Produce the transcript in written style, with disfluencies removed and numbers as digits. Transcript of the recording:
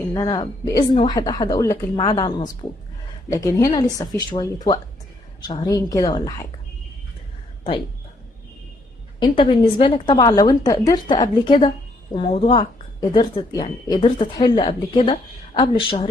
ان أنا بإذن واحد أحد أقول لك الميعاد على المظبوط، لكن هنا لسه في شوية وقت، شهرين كده ولا حاجة. طيب انت بالنسبة لك طبعا لو انت قدرت قبل كده وموضوعك قدرت تحل قبل كده قبل الشهرين.